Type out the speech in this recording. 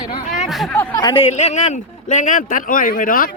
อันนี้แรงงานตัดอ้อยข่อยดอก